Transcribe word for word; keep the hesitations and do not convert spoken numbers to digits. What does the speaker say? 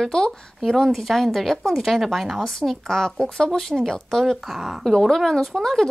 도 이런 디자인들, 예쁜 디자인들 많이 나왔으니까 꼭 써보시는 게 어떨까. 여름에는 소나기도